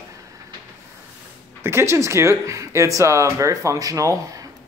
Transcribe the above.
The kitchen's cute. It's very functional.